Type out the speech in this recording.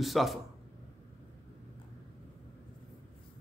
Suffer.